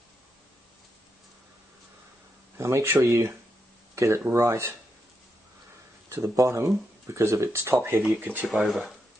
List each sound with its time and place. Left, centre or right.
2.5 s speech: right
3.9 s a sound: right
4.3 s speech: right
6.0 s speech: right
8.5 s speech: centre